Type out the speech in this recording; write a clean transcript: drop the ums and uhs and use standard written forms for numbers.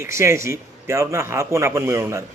180, त्यावरनं हा कोन आपण मिळवणार.